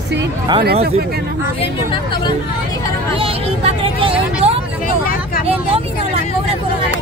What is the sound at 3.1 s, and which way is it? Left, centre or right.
Speech, right.